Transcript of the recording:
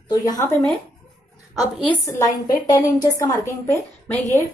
तो यहाँ पे मैं अब इस लाइन पे 10 इंचेस का मार्किंग पे मैं ये